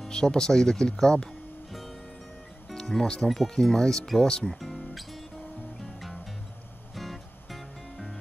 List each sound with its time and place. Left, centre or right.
0.1 s speech: centre
2.7 s speech: centre
4.6 s music: centre